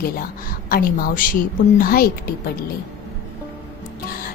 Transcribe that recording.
गेला आणि मावशी पुन्हा एकटी पडली.